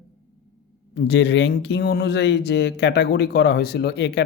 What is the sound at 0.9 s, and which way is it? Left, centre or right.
Speech, left.